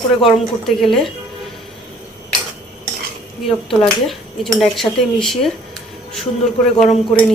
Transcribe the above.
করে গরম করতে গেলে বিরক্ত লাগে, এই জন্য একসাথে মিশিয়ে সুন্দর করে গরম করে।